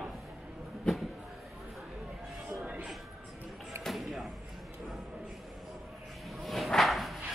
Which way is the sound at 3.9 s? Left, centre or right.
Centre.